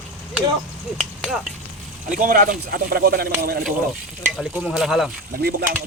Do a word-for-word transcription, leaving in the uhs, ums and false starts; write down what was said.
You know? Alikomo ra atong atong palakotan ani mga kabayan, alikomo. Alikumong halang-halang. Naglibog na ang.